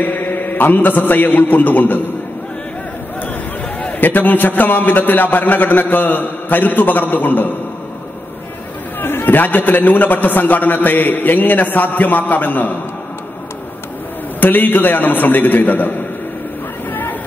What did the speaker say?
അന്തസത്തയെ ഉൾക്കൊണ്ടുകൊണ്ട് ഏറ്റവും ശക്തമാം വിധത്തിൽ ആ ഭരണഘടനക്ക് കരുത്തു പകർന്നുകൊണ്ട് രാജ്യത്തിലെ ന്യൂനപക്ഷ സംഘാടനത്തെ എങ്ങനെ സാധ്യമാക്കാമെന്ന് തെളിയിക്കുകയാണ് മുസ്ലിം ലീഗ് ചെയ്തത്.